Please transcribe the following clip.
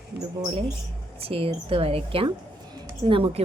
ഇതുപോലെ ചേർത്ത് വരയ്ക്കാം. ഇനി നമുക്ക്.